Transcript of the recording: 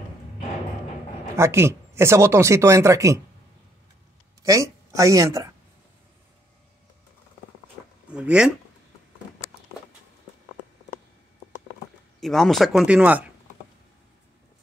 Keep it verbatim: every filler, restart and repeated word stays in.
Aquí, ese botoncito entra aquí. ¿Ok? Ahí entra. Muy bien. Y vamos a continuar.